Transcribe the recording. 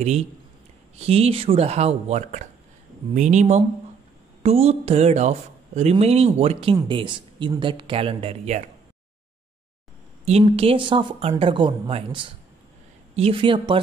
He should have worked minimum 2/3 of remaining working days in that calendar year. In case of underground mines, if a